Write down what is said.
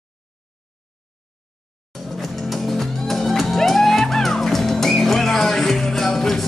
When I hear that whistle.